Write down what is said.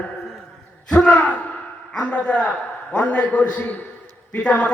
সুতরাং আমরা যারা অন্যায় করেছি, পিতা মাতা।